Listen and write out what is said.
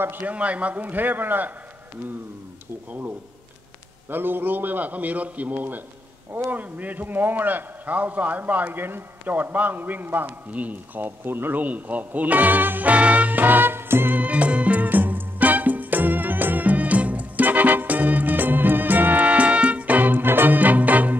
เชียงใหม่มากรุงเทพนั่นแหละ ถูกของลุง แล้วลุงรู้ไหมว่าเขามีรถกี่โมงเนี่ย โอ้ย มีทุกโมงแหละ เช้าสายบ่ายเย็น จอดบ้างวิ่งบ้าง ขอบคุณนะลุง ขอบคุณ